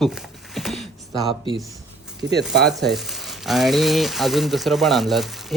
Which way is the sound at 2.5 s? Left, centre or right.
Right.